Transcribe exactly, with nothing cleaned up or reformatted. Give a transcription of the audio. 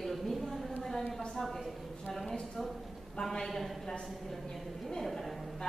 Los mismos alumnos del año pasado que usaron esto van a ir a las clases de los niños de primero para contar.